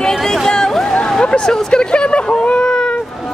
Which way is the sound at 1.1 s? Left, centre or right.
Centre.